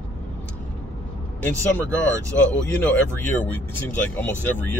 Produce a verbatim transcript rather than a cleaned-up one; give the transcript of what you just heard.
In some regards, uh, well, you know, every year we it seems like almost every year.